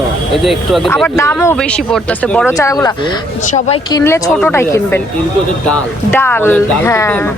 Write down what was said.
এই যে একটু আগে আবার দামও বেশি পড়তেছে বড় চারাগুলা। সবাই কিনলে ছোটটাই কিনবেন। কিন্তু ওদের ডাল, ডাল, হ্যাঁ।